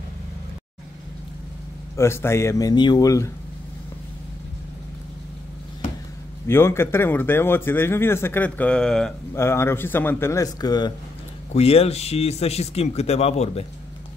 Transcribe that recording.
Ăsta e meniul. Eu încă tremur de emoție, deci nu vine să cred că am reușit să mă întâlnesc cu el și să și schimb câteva vorbe.